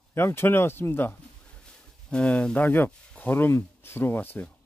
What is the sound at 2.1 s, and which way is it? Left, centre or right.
Speech, centre.